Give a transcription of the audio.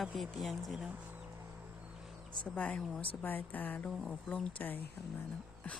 ผิดอิหยังสิเนาะ สบายหูสบายตาโล่งอกโล่งใจเข้ามาเนาะ